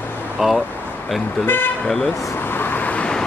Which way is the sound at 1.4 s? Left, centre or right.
Left.